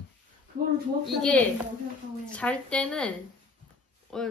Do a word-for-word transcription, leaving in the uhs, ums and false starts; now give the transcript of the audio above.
그걸로 조각상을 이게 만든다고 생각하고 해. 잘 때는.